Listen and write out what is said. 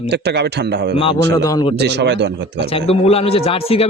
প্রত্যেকটা গাভী ঠান্ডা হবে মা বোনরা দহন করতে পারবে। জি, সবাই দহন করতে পারবে। আচ্ছা, একদম উলান যে জার্সি।